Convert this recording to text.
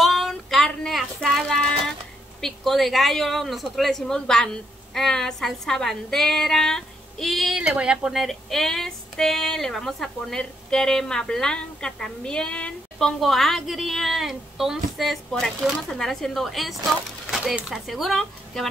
Con carne asada, pico de gallo, nosotros le decimos salsa bandera. Y le voy a poner le vamos a poner crema blanca también. Pongo agria, entonces por aquí vamos a andar haciendo esto. Les aseguro que van